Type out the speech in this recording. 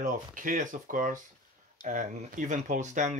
Love Kiss, of course, and even Paul Stanley.